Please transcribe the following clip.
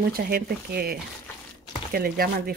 Mucha gente que le llaman.